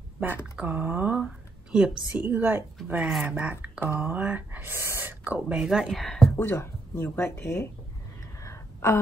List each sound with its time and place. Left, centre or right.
0.6 s speech: right
1.2 s a sound: centre
2.1 s speech: centre
3.0 s speech: centre; by 5.1 s right
5.2 s speech: centre
5.6 s speech: centre
6.3 s speech: left
8.8 s speech: left